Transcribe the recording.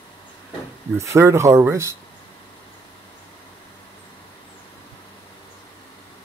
Your third harvest.